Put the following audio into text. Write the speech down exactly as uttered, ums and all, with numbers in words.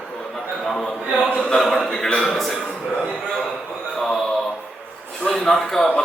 ನಾಟಕ ಮಾಡುವ ಅಂತ ನಾವು ನಿರ್ಧಾರ ಮಾಡಿದ್ವಿ ಗೆಳೆಯರೆಲ್ಲ ಸೇರಿಕೊಂಡು. ಆ, ಶಿವಾಜಿ ನಾಟಕ.